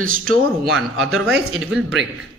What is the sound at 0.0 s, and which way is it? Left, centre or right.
Speech, right.